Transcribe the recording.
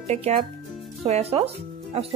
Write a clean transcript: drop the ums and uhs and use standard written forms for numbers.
ଗୋଟେ cap soya sauce ଆଉ।